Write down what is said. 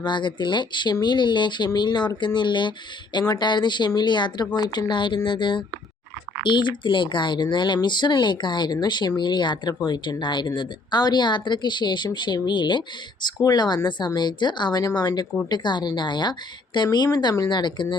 ഭാഗത്തിലെ ഷമീലില്ലേ? ഷമീലിനെ ഓർക്കുന്നില്ലേ? എങ്ങോട്ടായിരുന്നു ഷമീൽ യാത്ര പോയിട്ടുണ്ടായിരുന്നത്? ഈജിപ്തിലേക്കായിരുന്നു അല്ലെ? മിസ്റിലേക്കായിരുന്നു ഷമീൽ യാത്ര പോയിട്ടുണ്ടായിരുന്നത്. ആ ഒരു യാത്രയ്ക്ക് ശേഷം ഷമീൽ സ്കൂളിൽ വന്ന സമയത്ത് അവനും അവന്റെ കൂട്ടുകാരനായ തമീമും തമ്മിൽ നടക്കുന്ന